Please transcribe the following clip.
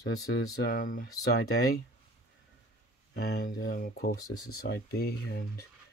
So this is side A, and of course this is side B, and